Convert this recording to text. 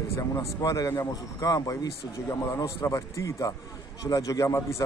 Siamo una squadra che andiamo sul campo, hai visto, giochiamo la nostra partita, ce la giochiamo a viso.